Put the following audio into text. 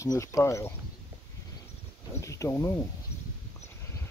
In this pile. I just don't know.